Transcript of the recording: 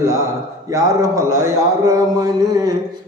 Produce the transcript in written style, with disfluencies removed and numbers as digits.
ಯಾರ ಹೊಲ ಯಾರ ಮನೆ.